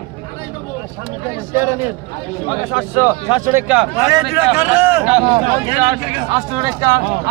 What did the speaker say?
700 টাকা, 50, 800 টাকা।